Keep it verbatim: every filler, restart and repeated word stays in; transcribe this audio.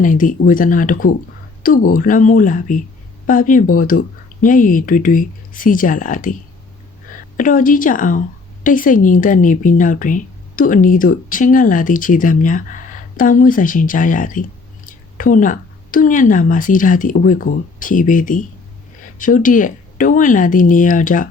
နိုင်သည့်ဝေဒနာတစ်ခုသူ့ကိုလွှမ်းမိုးလာပြီးပါပြင်ပေါ်သို့မျက်ရည်တွေးတွေးစီးကျလာသည်။အတော်ကြီးကြာအောင်တိတ်ဆိတ်ငြိမ်သက်နေပြီးနောက်တွင် သူ့အနီးသို့ချဉ်းကပ်လာသည့်ခြေသံများသားမွေးဆိုင်ရှင်ကြားရသည်။ထို့နောက်သူ့မျက်နှာမှာစည်းထားသည့်အဝတ်ကိုဖြည်ပေးသည်။ရုတ်တရက်တိုးဝင်လာသည့်နေရာကြောင့်။